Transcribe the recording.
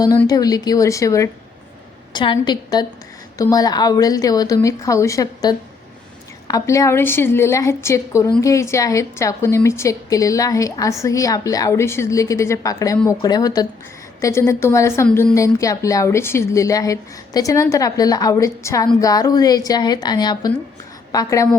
बनवून ठेवली की वर्षभर छान टिकतात. तुम्हाला आवडेल तेव्हा तुम्ही खाऊ शकतात. आपले आवळे शिजलेले आहेत, चेक करून घ्यायचे आहेत. चाकूने मी चेक केलेलं आहे. असंही आपले आवळे शिजले की त्याच्या पाकळ्या मोकळ्या होतात. त्याच्याने तुम्हाला समजून जाईल की आपले आवळे शिजलेले आहेत. त्याच्यानंतर आपल्याला आवळे छान गार होऊ द्यायचे आहेत आणि आपण पाकळ्या.